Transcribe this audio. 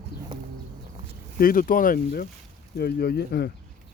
여기도 또 하나 있는데요. 여기. 예.